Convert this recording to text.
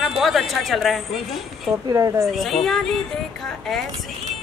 बहुत अच्छा चल रहा है। कॉपीराइट आएगा। सैया ने देखा ऐसे।